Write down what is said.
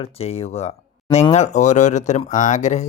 ചെയ്യുക. നിങ്ങൾ ഓരോരുത്തരും ആഗ്രഹിക്കുന്ന.